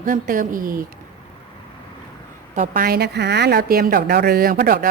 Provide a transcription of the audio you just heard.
เพิ่มเติมอีก ต่อไปนะคะ เราเตรียมดอกดาวเรืองเพราะดอกดาว